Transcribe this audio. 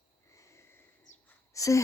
Все.